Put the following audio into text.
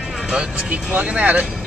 But just keep plugging at it.